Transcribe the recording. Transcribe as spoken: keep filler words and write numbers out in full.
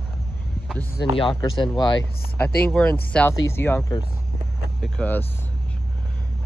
This is in Yonkers, N Y. I think we're in Southeast Yonkers because